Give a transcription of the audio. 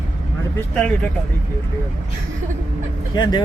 મારે 45% થઈ ગયું એટલે ક્યાં.